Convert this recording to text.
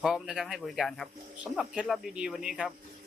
พร้อมนะครับให้บริการครับสำหรับเคล็ดลับดีๆวันนี้ครับ